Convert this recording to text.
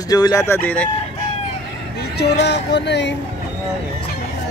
Jula ta din eh. Itsura ko na eh.